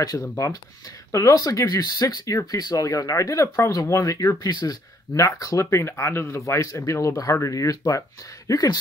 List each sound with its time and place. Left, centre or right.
0.0 s speech: left
5.1 s speech: left